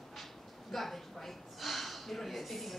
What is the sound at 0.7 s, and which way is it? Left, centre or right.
A woman's voice, centre.